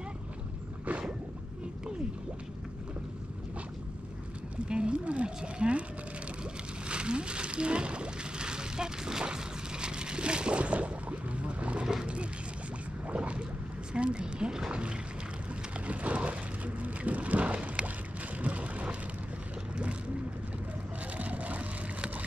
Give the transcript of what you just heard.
Sen de ye.